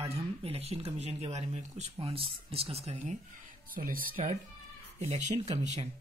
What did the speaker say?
आज हम election commission के बारे में कुछ पॉइंट्स डिस्कस करेंगे। So let's start. Election Commission.